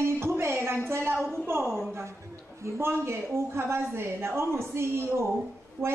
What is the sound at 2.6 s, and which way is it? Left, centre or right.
A woman's voice, right.